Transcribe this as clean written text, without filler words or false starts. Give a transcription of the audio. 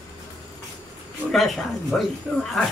पुरा साल भइसक्यो।